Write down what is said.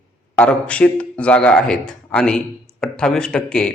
आरक्षित जागा आहेत आणि 28%